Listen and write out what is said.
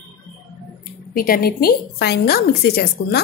వీటన్నిటిని ఫైన్గా మిక్సీ చేసుకుందాం.